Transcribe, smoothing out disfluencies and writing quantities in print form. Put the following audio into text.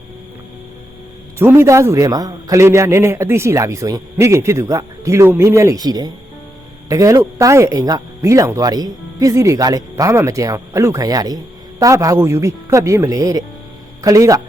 ဂျိုးမိသားစုထဲမှာကလေးများနည်းနည်းအသိရှိလာပြီဆိုရင်မိခင်ဖြစ်သူကဒီလိုမေးမြန်းလေ့ရှိတယ်။တကယ်လို့သားရဲ့အိမ်ကမီးလောင်သွားတယ်။ပစ္စည်းတွေကလည်းဘာမှမကျန်အောင်အလုခံရတယ်။သားဘာကိုယူပြီးထွက်ပြေးမလဲတဲ့။ကလေးက။